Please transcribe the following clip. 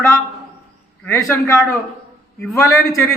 కూడా ration card ఇవ్వలేని చరిత్ర.